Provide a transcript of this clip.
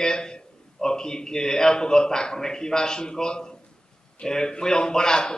Akik elfogadták a meghívásunkat. Olyan barátok.